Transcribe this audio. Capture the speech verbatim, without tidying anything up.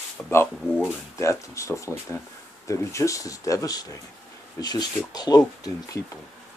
about war and death and stuff like that that are just as devastating. It's just they're cloaked in people.